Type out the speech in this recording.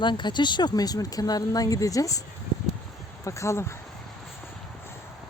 Lan kaçış yok, mecbur kenarından gideceğiz. Bakalım.